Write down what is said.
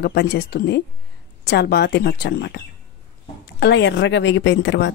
పనిచేస్తుంది, చాలా బాగా తినొచ్చు అనమాట. అలా ఎర్రగా వేగిపోయిన తర్వాత.